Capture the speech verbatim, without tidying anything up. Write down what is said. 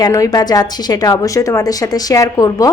কেনই বা যাচ্ছি সেটা অবশ্যই তোমাদের সাথে শেয়ার করব।